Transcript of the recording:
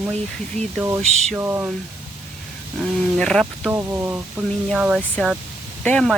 Моїх відео, що раптово помінялася тема.